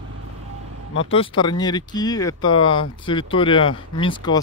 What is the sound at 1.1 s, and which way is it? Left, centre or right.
Speech, centre.